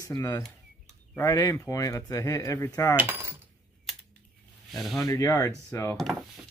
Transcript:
In the right aim point, that's a hit every time at 100 yards. So.